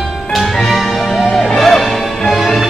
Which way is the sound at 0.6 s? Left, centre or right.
Centre.